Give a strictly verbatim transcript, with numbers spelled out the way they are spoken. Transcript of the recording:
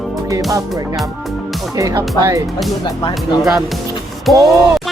โอเคภาพสวยงาม โอเคครับไป ไปอยู่ไหนไป ดูกันโอ้